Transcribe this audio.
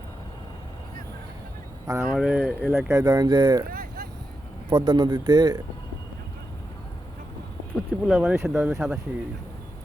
আর আমার এলাকায় ধরেন যে পদ্মা নদীতে প্রচুর পোলা মানে সে ধরেন সাঁতার শিখে।